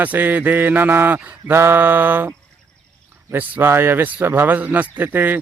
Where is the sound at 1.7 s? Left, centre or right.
Right.